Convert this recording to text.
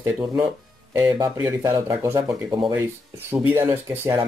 Este turno va a priorizar otra cosa porque, como veis, su vida no es que sea la